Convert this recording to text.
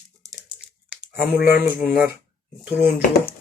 Hamurlarımız bunlar. Turuncu.